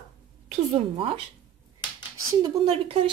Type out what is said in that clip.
tuzum var. Şimdi bunları bir karıştıralım.